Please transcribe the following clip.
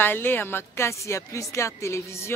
Ale ya makasi ya Plus Clair Télévision.